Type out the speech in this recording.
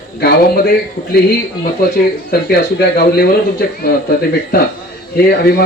गावामध्ये कुठलेही महत्त्वाचे तंटे असू द्या, गाव लेवलवर तुमचे तंटे मिटतात, हे अभिमान.